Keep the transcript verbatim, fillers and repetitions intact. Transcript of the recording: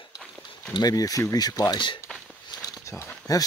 And maybe a few resupplies. So have